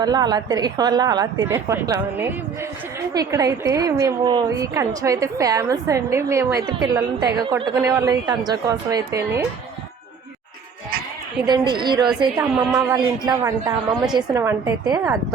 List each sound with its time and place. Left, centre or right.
0.0 s a woman's voice: centre
11.4 s a woman's voice: centre